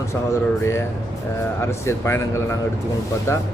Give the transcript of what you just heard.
சகோதரருடைய அரசியல் பயணங்களை நாங்கள் எடுத்துக்கொண்டு பார்த்தா.